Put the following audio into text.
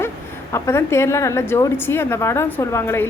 அப்போ தான் தேர்லாம் நல்லா ஜோடிச்சு அந்த வடம் சொல்லுவாங்களே.